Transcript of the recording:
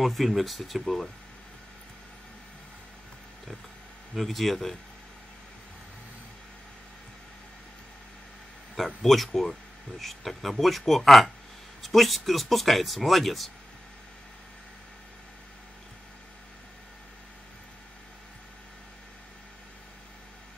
Фильме, кстати, было. Так, ну где ты? Так, бочку. Значит, так, на бочку. А, спускается, молодец.